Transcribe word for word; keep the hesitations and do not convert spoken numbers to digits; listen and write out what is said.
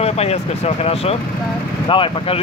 Поездка, все хорошо? Да. Давай, покажи.